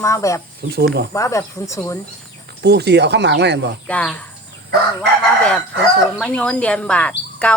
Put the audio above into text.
มาแบบ 00บ่ มาแบบศูนย์ ปูสีเอาข้าวหมากมาเห็นบ่ จ้า มาแบบศูนย์มาโยนเหรียญบาทเก่า